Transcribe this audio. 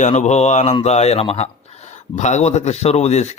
అనుభవానందాయ నమః. భాగవత కృష్ణరూపదేశిక.